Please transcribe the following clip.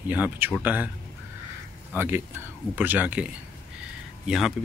यहाँ पे छोटा है, आगे ऊपर जाके यहाँ पे।